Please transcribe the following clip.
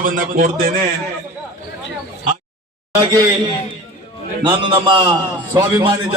ಕೋರ್ತೇನೆ. ಹಾಗಾಗಿ ನಾನು ನಮ್ಮ ಸ್ವಾಭಿಮಾನಿ.